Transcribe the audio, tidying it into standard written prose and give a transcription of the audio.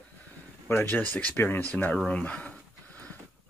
What I just experienced in that room.